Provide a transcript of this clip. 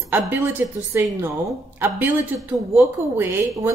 Ability to say no, ability to walk away when